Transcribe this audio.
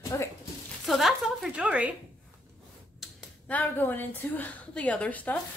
Okay, so that's all for jewelry. Now we're going into the other stuff.